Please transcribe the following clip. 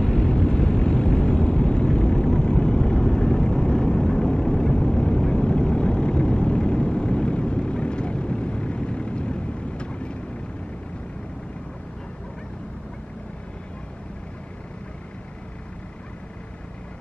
(no speech)